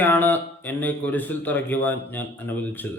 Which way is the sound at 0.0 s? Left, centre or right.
Centre.